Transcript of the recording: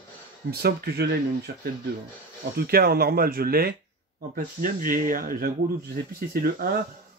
Il me semble que je l'ai, le Uncharted 2. Hein. En tout cas, en normal, je l'ai. En Platinum, j'ai un gros doute. Je sais plus si c'est le 1.